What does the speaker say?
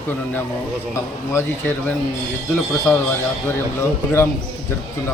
ఉన్నాము. మాజీ చైర్మన్ ఎద్దుల ప్రసాద్ వారి ఆధ్వర్యంలో ప్రోగ్రాం జరుపుతున్నాము.